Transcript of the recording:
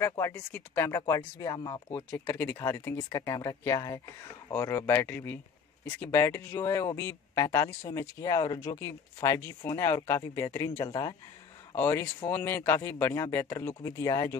Qualities की तो camera qualities भी हम आपको चेक करके दिखा देते हैं कि इसका कैमरा क्या है। और बैटरी भी, इसकी बैटरी जो है वो भी 4500 mAh की है और जो कि 5G phone है और काफ़ी बेहतरीन चलता है। और इस फ़ोन में काफ़ी बढ़िया बेहतर लुक भी दिया है जो।